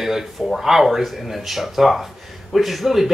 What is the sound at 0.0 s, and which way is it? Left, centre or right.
Speech, centre.